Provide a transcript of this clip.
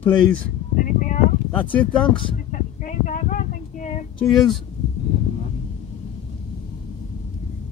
Please. Anything else? That's it, thanks. Just check the screen driver, thank you. Cheers.